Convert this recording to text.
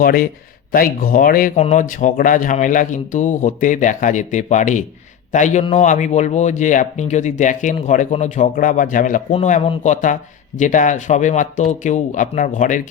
ঘরে, তাই ঘরে কোনো ঝগড়া ঝামেলা কিন্তু হতে দেখা যেতে পারে। তাই জন্য আমি বলবো যে আপনি যদি দেখেন ঘরে কোনো ঝগড়া বা ঝামেলা, কোনো এমন কথা যেটা সবেমাত্র কেউ আপনার ঘরের।